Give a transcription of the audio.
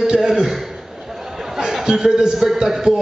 Ken, qui fait des spectacles pour